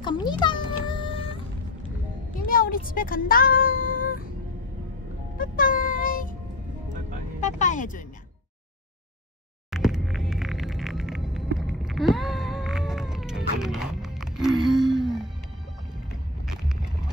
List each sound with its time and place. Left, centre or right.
0.0 s cat: centre
2.4 s speech: left
5.4 s music: left
7.3 s vehicle: left
9.7 s a sound: centre
15.0 s music: centre
16.4 s vehicle: centre